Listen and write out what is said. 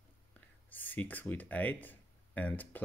6 with 8 and